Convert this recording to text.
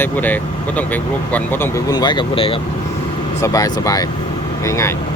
ผู้ใดบ่ต้องไปรบกวนบ่ต้องไปวุ่นวายกับผู้ใดครับ สบายสบาย ง่ายๆ